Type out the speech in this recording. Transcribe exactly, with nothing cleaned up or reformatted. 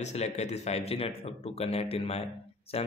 Select this five G network to connect in my Samsung.